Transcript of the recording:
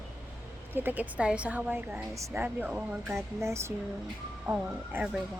Kita-kits tayo sa Hawaii, guys. Love you all. God bless you all, everyone.